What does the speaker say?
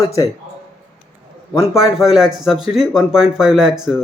వచ్చాయి. 1.5 lakhs subsidy, 1.5 lakhs.